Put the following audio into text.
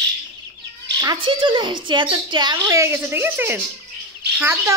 কাছে চলে আসছে, এত ট্যাম হয়ে গেছে, দেখেছেন? হাত দাও।